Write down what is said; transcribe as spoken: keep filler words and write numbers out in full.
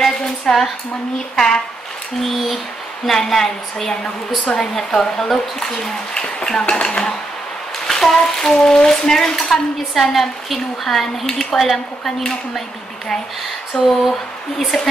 Dun sa monita ni nanay. So, yan. Magugustuhan niya to. Hello Kitty na mga ano. Tapos, meron pa kami isa na kinuha na hindi ko alam kung kanino ko maibibigay. So, iisip na